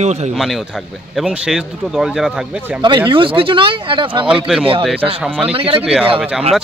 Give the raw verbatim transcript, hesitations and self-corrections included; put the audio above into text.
মানিও থাকবে। এবং শেষ দুটো দল যারা থাকবে তবে হিউজ কিছু নয়, অল্পের মধ্যে এটা সাম্মানিক কিছু দেওয়া হবে। আমরা।